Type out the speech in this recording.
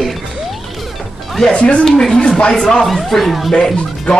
Yes, he doesn't even, he just bites it off and freaking man,